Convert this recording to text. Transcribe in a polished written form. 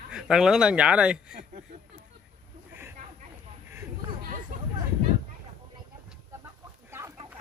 Thằng lớn thằng nhỏ đây.